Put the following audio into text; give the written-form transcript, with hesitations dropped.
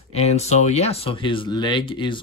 And so yeah, so his leg is